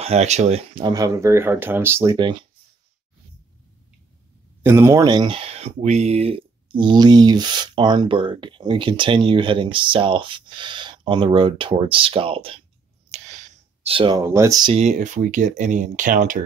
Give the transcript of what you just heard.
Actually, I'm having a very hard time sleeping. In the morning, we leave Arnberg. We continue heading south on the road towards Skald. So let's see if we get any encounter.